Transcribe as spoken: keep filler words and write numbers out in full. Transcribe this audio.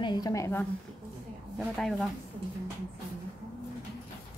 Này cho mẹ con. Cho vào tay vào con.